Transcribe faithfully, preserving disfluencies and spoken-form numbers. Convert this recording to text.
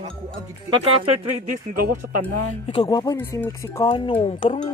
Pagka after three days, gawa sa tanan. Ay, kagwapa ni si Mexicano. Karon.